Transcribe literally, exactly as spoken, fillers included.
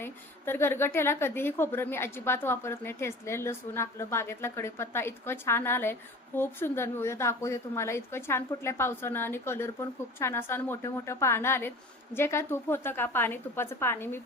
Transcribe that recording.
तर गरगट्याला कधीही खोबरं मी अजिबात वापरत नाही. ठेचले लसूण, आपलं बागेतला कढीपत्ता इतकं छान आलंय, खूप सुंदर. मी उद्या दाखवते तुम्हाला. इतकं छान फुटल्या पावसानं आणि कलर पण खूप छान असा आणि मोठे मोठे पानं आलेत. जे काय तूप होतं का पाणी, तुपाचं पाणी मी.